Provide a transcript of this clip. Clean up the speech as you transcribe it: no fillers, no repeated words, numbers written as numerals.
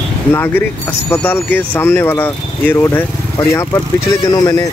नागरिक अस्पताल के सामने वाला ये रोड है और यहाँ पर पिछले दिनों मैंने